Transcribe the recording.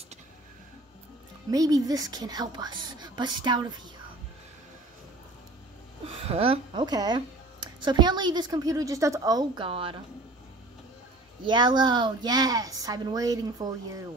Maybe this can help us bust out of here. Huh? Okay. So apparently this computer just does... Oh, God. Yellow, yes! I've been waiting for you.